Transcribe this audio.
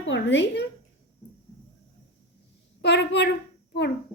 পড়ো, দেখি তুমি। পড়ো পড়ো পড়ো।